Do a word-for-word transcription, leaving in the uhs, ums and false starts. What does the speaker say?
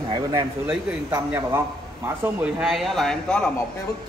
Hệ bên em xử lý cứ yên tâm nha bà con. Mã số mười hai á, là em có là một cái bức.